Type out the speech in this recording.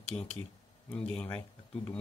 Quem aqui? Ninguém, vai. É tudo.